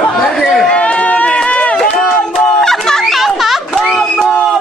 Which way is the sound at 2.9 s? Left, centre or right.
Centre.